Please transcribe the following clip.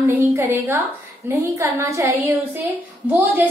नहीं करेगा, नहीं करना चाहिए उसे। वो।